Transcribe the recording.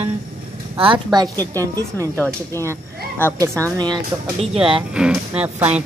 8:33 हो चुके हैं, आपके सामने हैं। तो अभी जो है मैं फाइन।